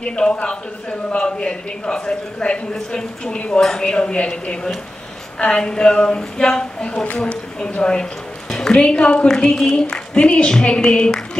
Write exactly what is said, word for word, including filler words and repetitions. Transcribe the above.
Can talk after the film about the editing process, because I think this film truly was made on the edit table. And um, yeah, I hope you enjoy it. Rekha Kudligi, Dinesh Hegde.